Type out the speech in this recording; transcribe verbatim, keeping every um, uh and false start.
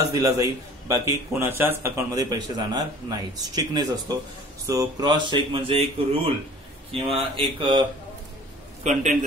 दिला जाईल, बाकी कोणाच्याच अकाउंटमध्ये पैसे जाणार नाहीत. स्ट्रिक्टनेस असतो. So cross check म्हणजे एक रूल किंवा एक कंटेंट.